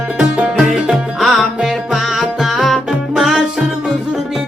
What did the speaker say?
রে আমের পাতা মাসুর বুসুর।